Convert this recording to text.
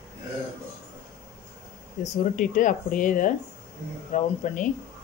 இதை சுருட்டிட்டு அப்படியே இதை ரவுண்ட் பண்ணி.